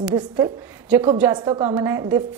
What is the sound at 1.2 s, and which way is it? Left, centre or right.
Speech, centre.